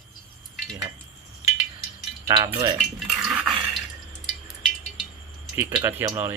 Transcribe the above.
นี่ครับ ตามด้วย พริกกับกระเทียมเรา